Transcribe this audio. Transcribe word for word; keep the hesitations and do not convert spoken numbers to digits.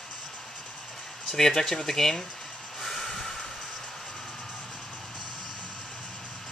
So the objective of the game.